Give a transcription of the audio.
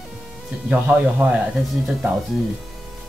这有好有坏啦，但是这导致。